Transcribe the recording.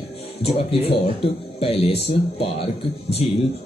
जो अपनी fort, palace, park, झील।